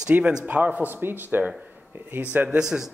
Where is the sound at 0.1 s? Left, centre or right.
Centre.